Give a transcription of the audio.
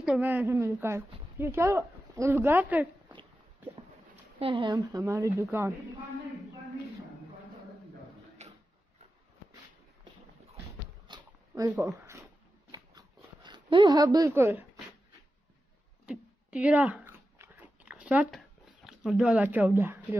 तो मैं ऐसे में दुकान ये चलो लगा कर ये है हमारी दुकान। देखो ये है बिल्कुल 13/7/2014।